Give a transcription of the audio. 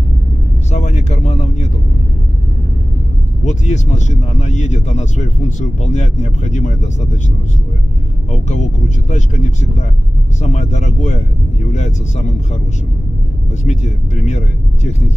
В саване карманов нету. Вот есть машина, она едет, она свои функции выполняет, необходимое достаточное условие. А у кого круче тачка, не всегда самое дорогое является самым хорошим. Возьмите примеры техники.